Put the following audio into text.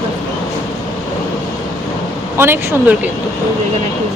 অনেক সুন্দর কিন্তু। এখানে।